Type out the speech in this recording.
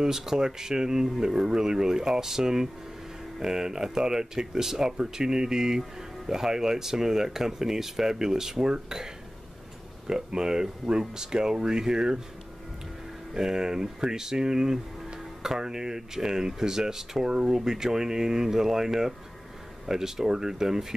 Collection. They were really, really awesome, and I thought I'd take this opportunity to highlight some of that company's fabulous work. Got my Rogues Gallery here, and pretty soon Carnage and Possessed Horror will be joining the lineup. I just ordered them a few